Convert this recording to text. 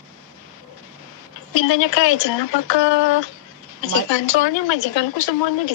Mintanya ke agent apa ke majikan? Soalnya majikanku semuanya di